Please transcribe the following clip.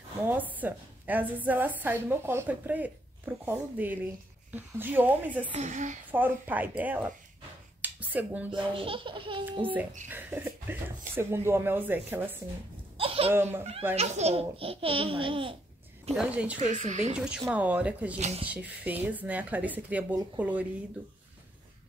Nossa, às vezes ela sai do meu colo pra ir pro colo dele. De homens, assim, fora o pai dela, o segundo é o Zé. O segundo homem é o Zé, que ela, assim, ama, vai no colo e tudo mais. Então, gente, foi assim, bem de última hora que a gente fez, né? A Clarissa queria bolo colorido.